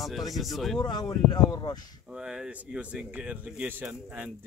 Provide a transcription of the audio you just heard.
عن طريق the soil الجذور أو الرش. Using irrigation and.